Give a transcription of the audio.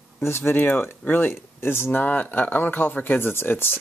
This video really is not, I want to call it for kids. It's